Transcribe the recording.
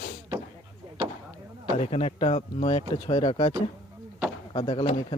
আর এখানে একটা 9 একটা 6 রাখা আছে। আর দেখালাম এখানে।